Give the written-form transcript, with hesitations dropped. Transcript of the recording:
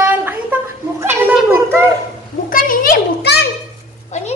Ayo, Tang. Bukan ini, bukan. Bukan ini, bukan. Oh, ini.